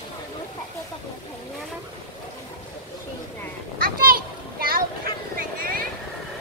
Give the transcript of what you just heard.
នោះតាក់ទៅទឹកមកត្រីញ៉ាំណា ស៊ីឡា អត់ទេដល់ខំមកណា។